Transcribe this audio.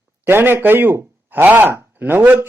તેણે કહ્યું, હા, નવો જ.